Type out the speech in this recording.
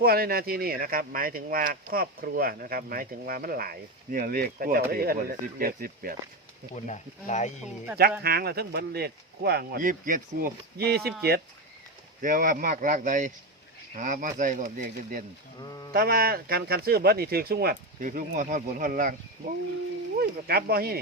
ครัวในนาทีนี้นะครับ หมายถึงว่าครอบครัวนะครับ หมายถึงว่ามันหลาย เนี่ยเลขขั้ว ก็เจ้าได้ ถือคน 17 18 คุณน่ะหลายอีหลี จักหางละทั้งเบิดเลขขั้วงวด 27คู่ 27 แต่ว่ามากรักใดหามาใส่รถเลขเด่น แต่ว่าการคันซื้อเบิดนี่ถือสุงวด ๆถือทุกงวดฮอดบนฮอดล่าง โอ้ยกลับบ่ฮี่นี่